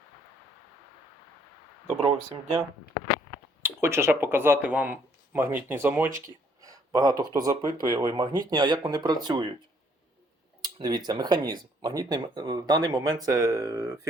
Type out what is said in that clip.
Доброго всім дня. Хочу ще показати вам магнітні замочки. Багато хто запитує: ой, магнітні, а як вони працюють? Дивіться, механізм. Магнітний, в даний момент це.